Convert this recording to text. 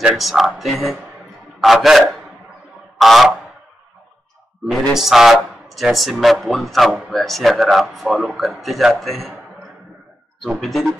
Results आते हैं। अगर आप मेरे साथ जैसे मैं बोलता हूँ वैसे अगर आप फॉलो करते जाते हैं तो विदिन।